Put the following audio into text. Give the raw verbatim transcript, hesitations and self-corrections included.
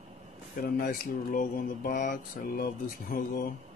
Got a nice little logo on the box. I love this logo.